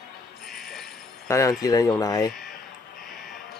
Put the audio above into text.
大量敌人涌来。